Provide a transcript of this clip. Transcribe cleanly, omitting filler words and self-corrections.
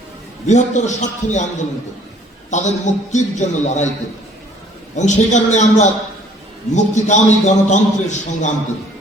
বৃহত্তর স্বার্থ নিয়ে আন্দোলন করি, তাদের মুক্তির জন্য লড়াই করি এবং সেই কারণে আমরা মুক্তিকামী গণতন্ত্রের সংগ্রাম করি।